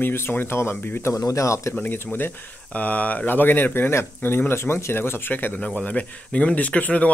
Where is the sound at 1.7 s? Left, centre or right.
Left.